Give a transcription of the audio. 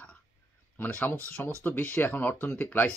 মানে সমস্ত বিশ্বে এখন অর্থনৈতিক ক্রাইসিস।